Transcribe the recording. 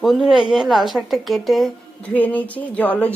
বন্ধুরা, এই যে লাল শাকটা কেটে ধুয়ে নিয়েছি, জলও।